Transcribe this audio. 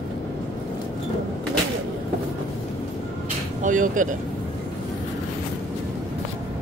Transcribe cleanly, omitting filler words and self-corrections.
เอาโยเกิร์ตเหรอ?